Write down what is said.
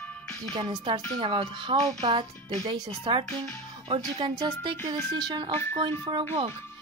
You can start thinking about how bad the day is starting, or you can just take the decision of going for a walk.